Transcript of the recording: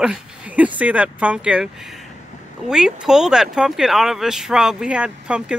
You see that pumpkin? We pulled that pumpkin out of a shrub. We had pumpkin.